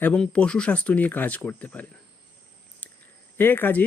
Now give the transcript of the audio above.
এবং পশু স্বাস্থ্য নিয়ে কাজ করতে পারেন। এ কাজে।